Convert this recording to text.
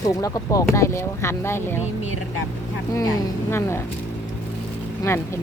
ถุงแล้วก็ปอกได้แล้ว หั่นได้แล้ว มีระดับช่าง อืม ใหญ่ นั่นแหละนั่นเห็น